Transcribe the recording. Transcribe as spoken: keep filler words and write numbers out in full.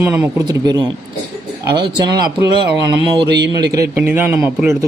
நம்ம கொடுத்துட்டு போயிடுவோம். அதாவது சேனல் அப்ரூவல் நம்ம ஒரு இமெயில் கிரியேட் பண்ணி தான் நம்ம அப்ரூவல் எடுத்து.